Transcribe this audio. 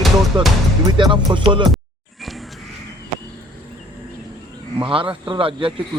होतं, तुम्ही त्यांना फसवलं. महाराष्ट्र राज्याचे कृषी.